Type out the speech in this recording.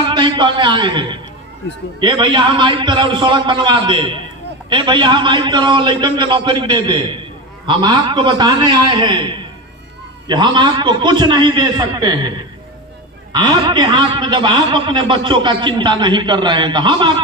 नहीं कहने आए हैं ये भैया हम आई तरह सड़क बनवा दे, ए भैया हम आई तरह लड़कन के नौकरी दे दे। हम आपको बताने आए हैं कि हम आपको कुछ नहीं दे सकते हैं। आपके हाथ में जब आप अपने बच्चों का चिंता नहीं कर रहे हैं तो हम आप।